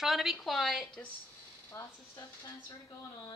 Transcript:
Trying to be quiet, just lots of stuff kind of sort of going on.